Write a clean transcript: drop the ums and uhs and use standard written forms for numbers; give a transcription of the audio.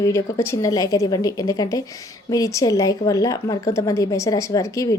వీడియోకి ఒక చిన్న లైక్ అది ఇవ్వండి. ఎందుకంటే మీరు ఇచ్చే లైక్ వల్ల మరికొంతమంది మేషరాశి వారికి.